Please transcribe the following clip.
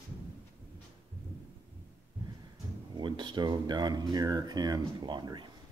Wood stove down here and laundry.